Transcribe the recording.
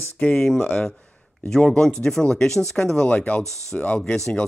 Game, you're going to different locations, kind of like outguessing,